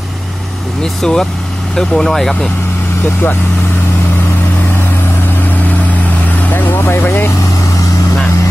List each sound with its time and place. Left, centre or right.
1.0 s speech: centre
6.5 s vehicle: left